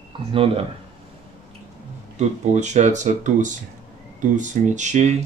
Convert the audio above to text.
Ну да. Тут получается туз мечей.